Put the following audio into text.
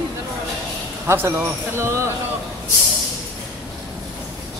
Half slow. Slow.